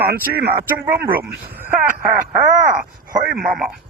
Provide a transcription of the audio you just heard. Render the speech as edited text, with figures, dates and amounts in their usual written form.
Si Machong Brum Brum. Ha ha ha! Hoy mama.